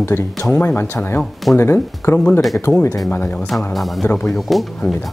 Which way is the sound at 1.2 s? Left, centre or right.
Centre.